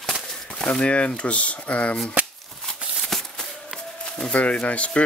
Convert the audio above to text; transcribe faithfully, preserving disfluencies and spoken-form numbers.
And the end was um, a very nice book.